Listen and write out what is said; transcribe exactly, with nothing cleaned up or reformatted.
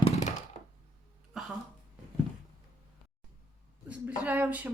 Aha. Zbliżają się.